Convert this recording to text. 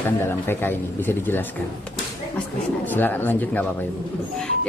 Dalam PK ini bisa dijelaskan. Mas Krisna. Silakan lanjut, nggak apa-apa, Ibu.